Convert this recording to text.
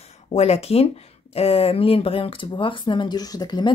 ولكن ملي نبغيو نكتبوها خصنا ما نديروش داك المد.